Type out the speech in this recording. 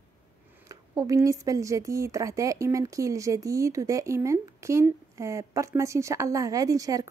وبالنسبة للجديد راه دائما كاين الجديد ودائما كاين بارتمات ان شاء الله غادي نشارك.